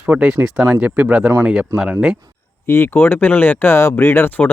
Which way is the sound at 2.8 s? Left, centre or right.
Left.